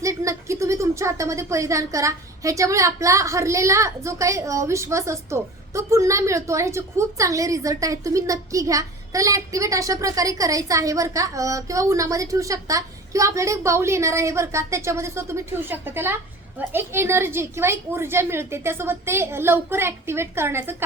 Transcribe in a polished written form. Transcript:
नक्की तुम्ही तुमच्या हातामध्ये परिधान करा. ह्याच्यामुळे आपला हरलेला जो काही विश्वास असतो तो पुन्हा मिळतो आणि ह्याचे खूप चांगले रिझल्ट आहेत, तुम्ही नक्की घ्या. त्याला ॲक्टिवेट अशा प्रकारे करायचं आहे बरं का, किंवा उन्हामध्ये ठेवू शकता किंवा आपल्याकडे एक बाऊल येणार आहे बरं का, त्याच्यामध्ये सुद्धा तुम्ही ठेवू शकता. त्याला एक एनर्जी किंवा एक ऊर्जा मिळते, त्यासोबत ते लवकर ॲक्टिवेट करण्याचं काम.